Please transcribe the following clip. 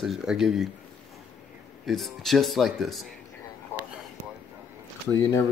I give you. It's just like this. So you never